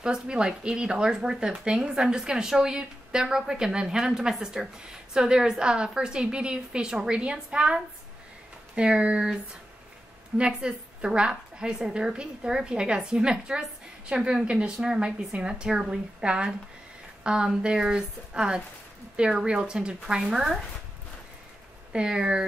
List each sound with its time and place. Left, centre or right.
0.0 s speech: centre
10.3 s speech: centre
21.9 s speech: centre